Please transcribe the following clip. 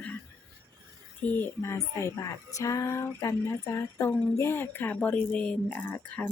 ที่มาใส่บาตรเช้ากันนะจ๊ะ ตรงแยกค่ะบริเวณคลัง